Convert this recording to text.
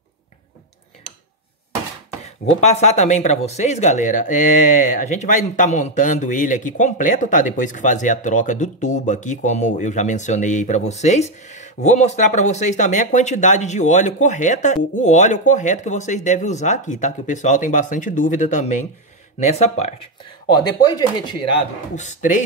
Vou passar também para vocês, galera, a gente vai estar montando ele aqui completo, tá? Depois que fazer a troca do tubo aqui, como eu já mencionei aí para vocês. Vou mostrar para vocês também a quantidade de óleo correta, o óleo correto que vocês devem usar aqui, tá? Que o pessoal tem bastante dúvida também nessa parte. Ó, depois de retirado os três